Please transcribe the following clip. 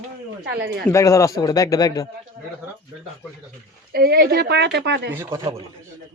ব্যাগটা ধর আস্তে করে, ব্যাগটা ব্যাগটা। এইখানে পাড়াতে পাড়াতে। বেশি কথা বলি।